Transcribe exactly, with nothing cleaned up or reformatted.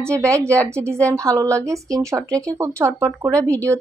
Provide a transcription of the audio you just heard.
যে ব্যাগ, যার যে ডিজাইন ভালো লাগে স্ক্রিনশট রেখে খুব ঝটপট করে ভিডিও।